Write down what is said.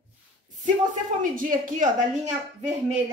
Se você for medir aqui, ó, da linha vermelha